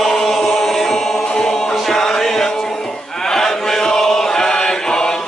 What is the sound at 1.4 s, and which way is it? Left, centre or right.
Music, centre.